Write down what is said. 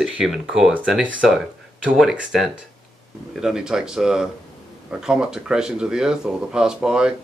It human caused, and if so, to what extent? It only takes a comet to crash into the Earth or to pass by.